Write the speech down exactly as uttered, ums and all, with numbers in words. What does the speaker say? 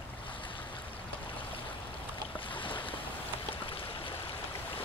(no speech)